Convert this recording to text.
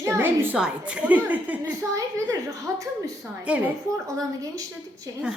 Yani müsait. Ona müsait ve de rahatı müsait. Evet. Konfor alanı genişledikçe.